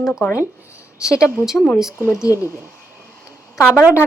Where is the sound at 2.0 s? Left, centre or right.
Left.